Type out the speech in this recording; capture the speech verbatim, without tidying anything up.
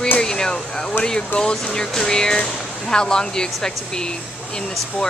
Career, you know, uh, what are your goals in your career, and how long do you expect to be in the sport?